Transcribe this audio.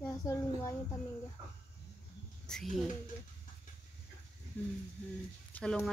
Ya solo un año también ya. Sí. Solo un